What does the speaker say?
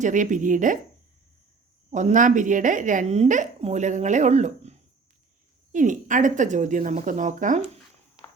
ചെറിയ പീരീഡ്, ഒന്നാം പീരീഡ് 2 മൂലകങ്ങളേ ഉള്ളൂ. ഇനി അടുത്ത ചോദ്യം നമുക്ക് നോക്കാം.